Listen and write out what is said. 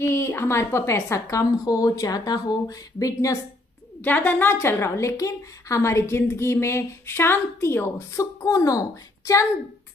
कि हमारे पास पैसा कम हो, ज़्यादा हो, बिजनेस ज़्यादा ना चल रहा हो, लेकिन हमारी ज़िंदगी में शांति हो, सुकून हो। चंद।